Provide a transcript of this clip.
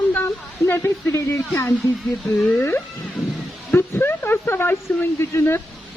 Nefesi verirken dizi bük. Bütün o savaşçının gücünü.